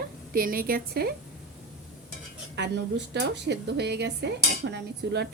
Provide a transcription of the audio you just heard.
টেনে গেছে আর নুডলসটাও সেদ্ধ হয়ে গেছে। এখন আমি চুলাটা